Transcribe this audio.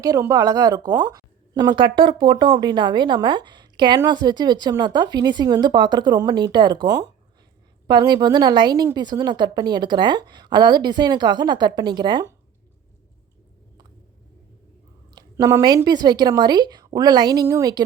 ரொம்ப அழகாக இருக்கும். நம்ம கட் ஒர்க் போட்டோம் அப்படின்னாவே நம்ம கேன்வாஸ் வச்சு வச்சோம்னா தான் ஃபினிஷிங் வந்து பார்க்குறக்கு ரொம்ப நீட்டாக இருக்கும். பாருங்கள், இப்போ வந்து நான் லைனிங் பீஸ் வந்து நான் கட் பண்ணி எடுக்கிறேன். அதாவது டிசைனுக்காக நான் கட் பண்ணிக்கிறேன். நம்ம மெயின் பீஸ் வைக்கிற மாதிரி உள்ள லைனிங்கும் வைக்கணும்.